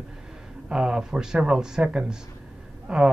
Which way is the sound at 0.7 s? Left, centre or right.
Centre.